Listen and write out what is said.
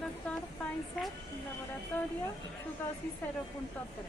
Doctor Pfizer, laboratorio, su dosis 0.3.